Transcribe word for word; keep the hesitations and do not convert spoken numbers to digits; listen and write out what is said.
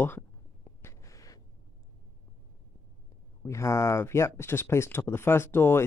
We have, yep, it's just placed on top of the first door.